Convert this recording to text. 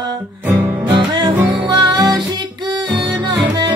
ना मैं हूँ आशिक ना मैं।